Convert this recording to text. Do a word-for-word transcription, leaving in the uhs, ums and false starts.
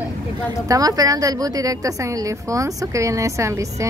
Estamos esperando el bus directo a San Ildefonso que viene de San Vicente.